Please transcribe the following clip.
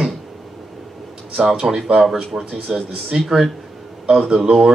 Psalm 25 verse 14 says, the secret of the Lord.